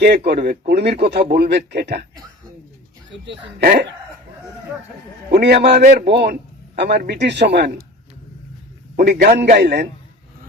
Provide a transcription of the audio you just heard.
কে করবে? কুর্মীর কথা বলবে কেটা? হ্যাঁ, উনি আমাদের বোন, আমার বিটির সমান। উনি গান গাইলেন।